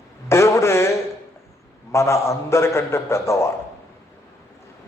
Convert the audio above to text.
దేవుడే మన అందరికంటే పెద్దవాడు.